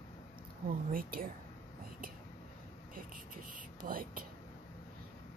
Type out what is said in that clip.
Oh, right there. Right there. That's the spot.